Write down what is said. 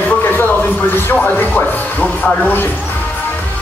Il faut qu'elle soit dans une position adéquate, donc allongée.